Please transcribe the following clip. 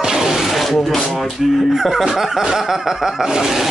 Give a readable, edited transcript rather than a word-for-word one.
Oh my God, dude.